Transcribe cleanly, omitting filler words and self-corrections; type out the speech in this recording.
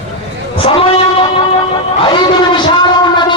సమయం 5 నిమిషాలు ఉన్నది.